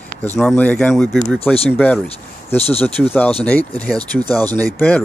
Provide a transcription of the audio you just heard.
Because normally, again, we'd be replacing batteries. This is a 2008. It has 2008 batteries.